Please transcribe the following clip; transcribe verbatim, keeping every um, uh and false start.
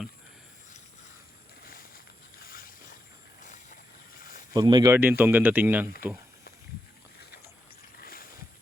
Pag may garden to, ang ganda tingnan to.